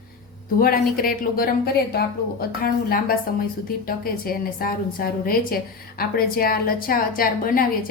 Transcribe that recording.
ધુવાડા નીકળે એટલું ગરમ કરીએ તો આપણું અથાણું લાંબા સમય સુધી ટકે છે અને સારું સારું રહે છે. આપણે જે આ લચ્છા અચાર બનાવીએ છીએ.